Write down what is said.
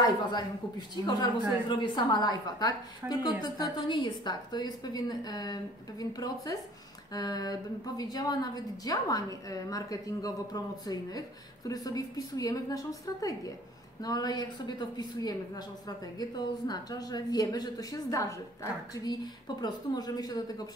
Live'a, zanim kupisz cichosz, albo sobie zrobię sama live'a, tak? Tylko to nie jest tak. To jest pewien proces, bym powiedziała nawet działań marketingowo-promocyjnych, który sobie wpisujemy w naszą strategię. No ale jak sobie to wpisujemy w naszą strategię, to oznacza, że wiemy, że to się zdarzy, tak? Tak. Czyli po prostu możemy się do tego